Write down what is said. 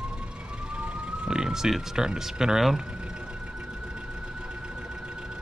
You can see it's starting to spin around.